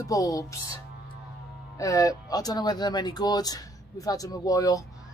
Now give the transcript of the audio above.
The bulbs, I don't know whether they're any good. We've had them a while.